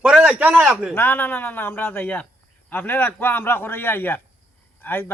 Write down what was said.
পরে যাইতা নাই আপনে? না, না, না, না, না, আমরা যাইয়ার। আপনে রাখবা, আমরা করাইয়া আইয়ার। আই।